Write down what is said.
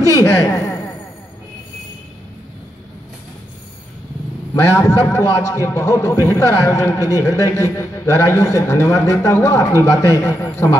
है। मैं आप सबको आज के बहुत बेहतर आयोजन के लिए हृदय की गहराइयों से धन्यवाद देता हुआ अपनी बातें समाप्त।